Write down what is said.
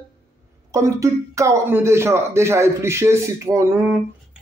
Kòm tout kawòt nou deja epliche, sitwon nou.